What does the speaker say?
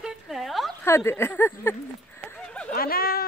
Hadi. Ana.